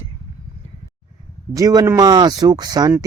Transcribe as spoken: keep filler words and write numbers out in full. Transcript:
જીવનમાં સુખ, શાંતિ.